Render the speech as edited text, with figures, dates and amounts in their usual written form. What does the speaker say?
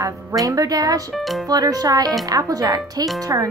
Rainbow Dash, Fluttershy, and Applejack take turns.